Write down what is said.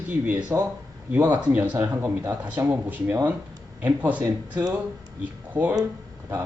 위해서 이와 같은 연산을 한 겁니다. 다시 한번 보시면 ampersand equal 그 다음에.